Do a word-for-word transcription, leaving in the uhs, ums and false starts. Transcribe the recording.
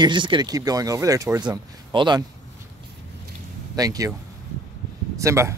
You're just gonna keep going over there towards them. Hold on. Thank you. Simba.